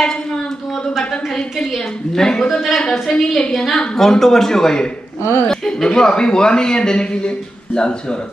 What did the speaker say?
तू वो तो बर्तन खरीद के लिए। नहीं। वो तो तेरा घर से नहीं ले लिया ना। कंट्रोवर्सी होगा ये। देखो अभी हुआ नहीं है देने के लिए। लाल से औरत।